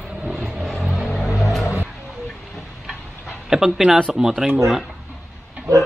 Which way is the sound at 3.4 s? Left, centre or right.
Centre.